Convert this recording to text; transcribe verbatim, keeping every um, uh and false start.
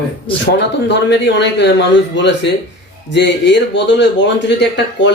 সনাতন ধর্মেরই অনেক আহ, মানুষ বলেছে যে এর বদলে বরঞ্চ যদি একটা।